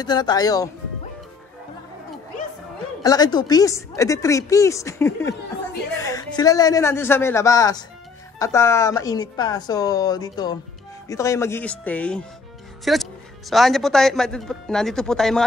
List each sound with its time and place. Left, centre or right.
0.0 s speech: centre
3.0 s speech: centre